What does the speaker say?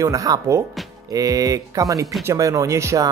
Hapo kama ni picha ambayo inaonyesha.